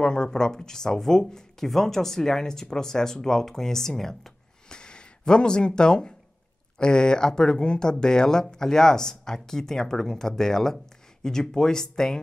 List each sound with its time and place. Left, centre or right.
0.0 s speech: centre